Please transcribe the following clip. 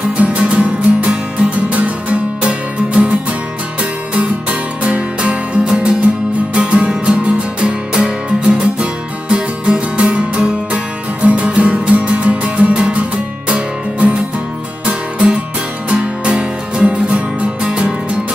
(no speech)